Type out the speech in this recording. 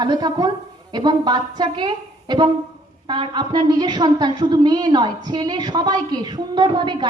ভালো থাকুন এবং বাচ্চাকে এবং তার আপনার নিজের সন্তান, শুধু মেয়ে নয় ছেলে, সবাইকে সুন্দরভাবে।